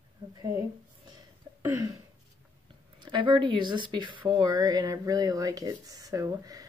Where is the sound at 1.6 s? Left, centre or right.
Centre.